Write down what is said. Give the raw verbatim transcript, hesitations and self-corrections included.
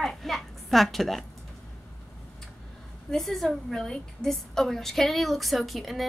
Alright, next. Back to that. This is a really, this, oh my gosh, Kennedy looks so cute in this.